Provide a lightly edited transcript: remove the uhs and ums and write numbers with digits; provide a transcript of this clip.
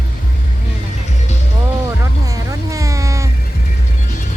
นี่นะคะ โอ้รถแห่รถแห่